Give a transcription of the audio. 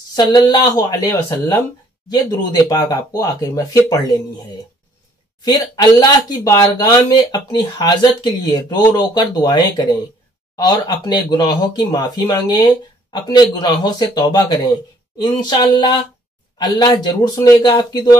सल्लल्लाहु अलैहि वसल्लम, ये दुरूद पाक आपको आखिर में फिर पढ़ लेनी है। फिर अल्लाह की बारगाह में अपनी हाजत के लिए रो रो कर दुआएं करें और अपने गुनाहों की माफी मांगें, अपने गुनाहों से तौबा करें। इंशाअल्लाह अल्लाह जरूर सुनेगा आपकी दुआ।